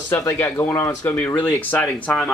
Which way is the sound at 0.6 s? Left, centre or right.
Left.